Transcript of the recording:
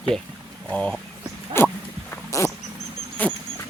Yeah. Oh.